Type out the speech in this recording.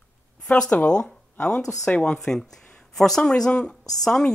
First of all, I want to say one thing. For some reason, some